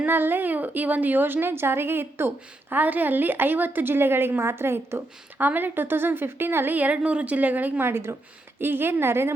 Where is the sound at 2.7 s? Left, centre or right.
Right.